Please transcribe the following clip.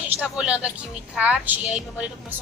A gente tava olhando aqui o encarte e aí meu marido começou